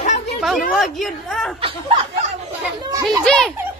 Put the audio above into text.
Luwag yun ah. Bilji!